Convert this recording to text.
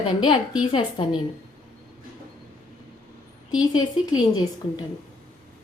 కదండి, అది తీసేస్తాను నేను. తీసేసి క్లీన్ చేసుకుంటాను.